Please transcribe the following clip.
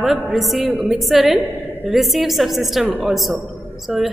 a receive mixer in receive subsystem also. So you